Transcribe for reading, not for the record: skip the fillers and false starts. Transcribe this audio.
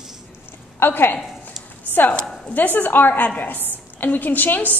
Okay, so this is our address, and we can change